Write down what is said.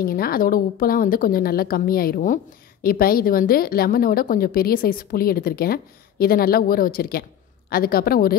அதோட உப்பெல்லாம் வந்து கொஞ்சம் நல்லா கம்மியாயிரும். இப்போ இது வந்து லெமனோட கொஞ்சம் பெரிய சைஸ் புளி எடுத்திருக்கேன். இதை நல்லா ஊற வச்சுருக்கேன். அதுக்கப்புறம் ஒரு